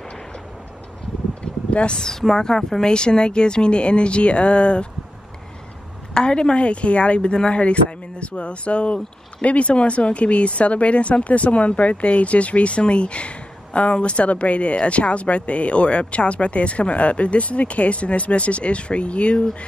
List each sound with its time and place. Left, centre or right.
1.4 s a sound: left
2.0 s a woman's voice: centre; by 4.8 s left
6.1 s a woman's voice: left